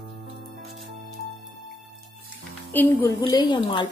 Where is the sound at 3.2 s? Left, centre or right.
Centre.